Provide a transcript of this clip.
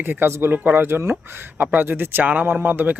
কাজগুলো করার জন্য। আপনারা যদি চান আমার মাধ্যমে।